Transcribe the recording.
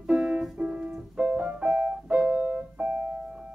(no speech)